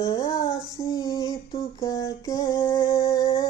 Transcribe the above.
आसी तू कह के।